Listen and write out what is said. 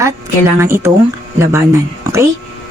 At kailangan itong labanan. Okay?